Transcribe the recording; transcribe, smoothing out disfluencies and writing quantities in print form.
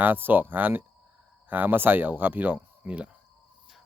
ซอกหามาใส่เอาครับพี่น้องนี่แหละ